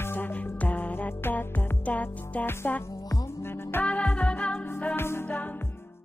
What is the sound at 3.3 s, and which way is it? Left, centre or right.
Music, left.